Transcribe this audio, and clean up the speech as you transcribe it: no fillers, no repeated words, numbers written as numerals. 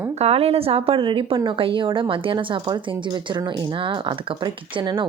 காலையில் சாப்பாடு ரெடி பண்ண கையோட மத்தியான சாப்பாடு செஞ்சு வச்சிடணும். ஏன்னா அதுக்கப்புறம் கிச்சனுன்னா.